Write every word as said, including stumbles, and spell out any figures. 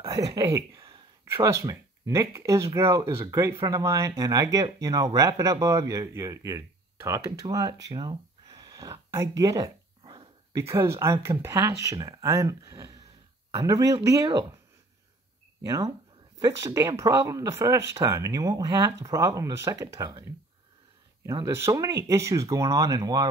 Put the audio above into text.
Hey, trust me, Nick Isgro is a great friend of mine, and I get, you know, wrap it up, Bob, you're, you're, you're talking too much, you know. I get it, because I'm compassionate. I'm, I'm the real deal, you know. Fix the damn problem the first time, and you won't have the problem the second time. You know, there's so many issues going on in water.